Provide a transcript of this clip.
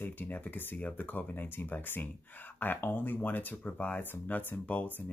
Safety and efficacy of the COVID-19 vaccine. I only wanted to provide some nuts and bolts and